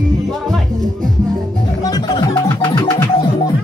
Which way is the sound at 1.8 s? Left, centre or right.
Centre.